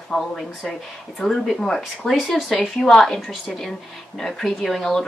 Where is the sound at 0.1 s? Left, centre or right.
Centre.